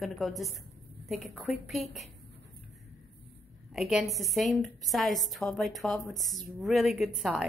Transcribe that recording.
Gonna go just take a quick peek. Again, it's the same size, 12 by 12, which is really good size.